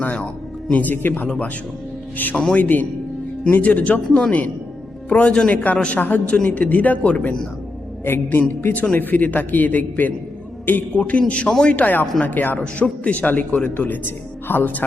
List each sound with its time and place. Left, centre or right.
0.0 s a man's voice: left
2.3 s speech: centre
2.6 s a man's voice: left
5.7 s speech: left
6.0 s a man's voice: left
6.2 s speech: left
8.0 s a man's voice: left
11.4 s a man's voice: centre
11.8 s a man's voice: left